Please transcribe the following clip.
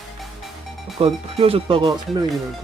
약간 흐려졌다가 선명해지는.